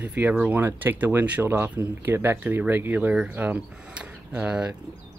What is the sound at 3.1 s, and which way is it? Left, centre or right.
Speech, right.